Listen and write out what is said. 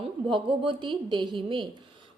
ভগবতী দেহি মে।